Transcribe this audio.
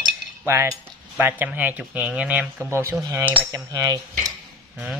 320 ngàn nha anh em, combo số 2 320. Ừ.